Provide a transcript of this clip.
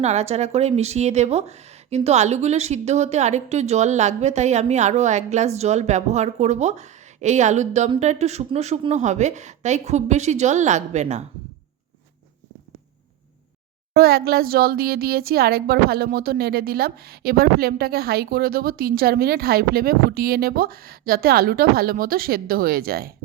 নাড়াচাড়া করে মিশিয়ে দেব। কিন্তু আলুগুলো সিদ্ধ হতে আরেকটু জল লাগবে, তাই আমি আরও এক গ্লাস জল ব্যবহার করব। এই আলুর দমটা একটু শুকনো শুকনো হবে, তাই খুব বেশি জল লাগবে না। আরও এক গ্লাস জল দিয়ে দিয়েছি, আরেকবার ভালো মতো নেড়ে দিলাম। এবার ফ্লেমটাকে হাই করে দেবো, 3-4 মিনিট হাই ফ্লেমে ফুটিয়ে নেব, যাতে আলুটা ভালো মতো সেদ্ধ হয়ে যায়।